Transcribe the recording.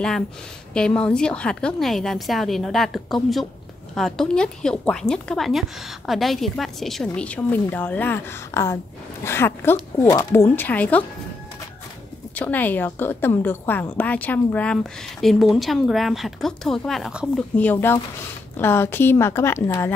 Làm cái món rượu hạt gấc này làm sao để nó đạt được công dụng tốt nhất, hiệu quả nhất các bạn nhé. Ở đây thì các bạn sẽ chuẩn bị cho mình đó là hạt gấc của 4 trái gấc. Chỗ này cỡ tầm được khoảng 300 g đến 400 g hạt gấc thôi các bạn ạ, không được nhiều đâu. Khi mà các bạn